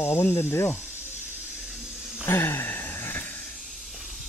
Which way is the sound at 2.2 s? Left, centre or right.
Left.